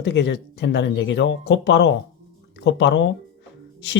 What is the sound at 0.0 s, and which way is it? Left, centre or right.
Speech, left.